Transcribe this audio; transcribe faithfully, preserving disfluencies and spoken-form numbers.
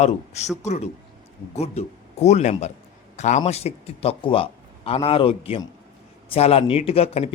ఆరు శుక్రుడు, good, cool number. కామశక్తి తక్కువ, అనారోగ్యం, చాలా నీటుగా కనిపి.